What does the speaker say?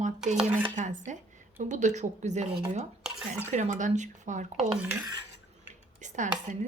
Maddeyi yemektense bu da çok güzel oluyor. Yani kremadan hiçbir farkı olmuyor. İsterseniz.